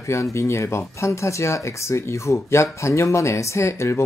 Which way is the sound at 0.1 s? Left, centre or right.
Left.